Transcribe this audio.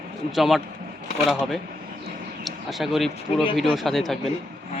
জমাট করা হবে। আশা করি পুরো ভিডিওর সাথেই থাকবেন।